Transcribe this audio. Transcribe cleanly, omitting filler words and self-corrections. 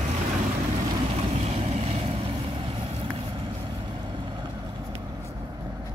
(no speech)